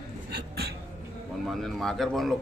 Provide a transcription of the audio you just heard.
మొన్న నేను మాకర్ భవన్లో.